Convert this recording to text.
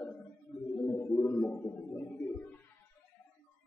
એને પૂर्ण મુક્ત.